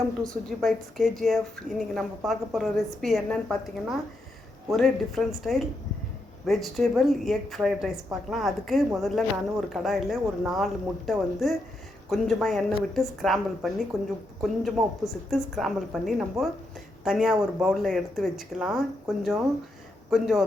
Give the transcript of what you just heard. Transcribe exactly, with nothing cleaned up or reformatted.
Welcome to Suji Bites K G F. இன்றைக்கி நம்ம பார்க்க போகிற ரெசிபி என்னன்னு பார்த்தீங்கன்னா, ஒரு different style vegetable egg fried rice பார்க்கலாம். அதுக்கு முதல்ல நான் ஒரு கடாயில் ஒரு நாலு முட்டை வந்து கொஞ்சமாக எண்ணெய் விட்டு ஸ்க்ராம்பிள் பண்ணி, கொஞ்சம் கொஞ்சமாக உப்பு சேர்த்து ஸ்க்ராம்பிள் பண்ணி நம்ம தனியாக ஒரு பவுலில் எடுத்து வச்சுக்கலாம். கொஞ்சம் கொஞ்சம்.